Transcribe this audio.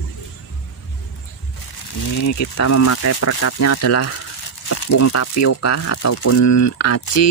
Ini kita memakai perekatnya adalah tepung tapioka ataupun aci.